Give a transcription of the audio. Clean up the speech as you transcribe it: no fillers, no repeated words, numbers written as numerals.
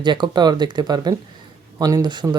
Jacob tower দেখতে পারবেন। অনিন্দ্য সুন্দর।